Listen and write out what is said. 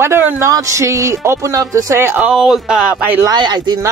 Whether or not she opened up to say, oh, I lied, I did not.